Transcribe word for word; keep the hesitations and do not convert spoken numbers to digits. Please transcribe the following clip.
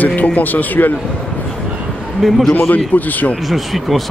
Êtes trop consensuel. Mais moi, je Demandons une position. Je suis consensuel.